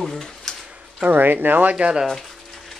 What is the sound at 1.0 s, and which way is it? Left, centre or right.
Speech, right.